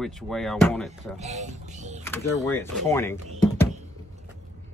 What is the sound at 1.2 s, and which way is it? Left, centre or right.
Speech, centre.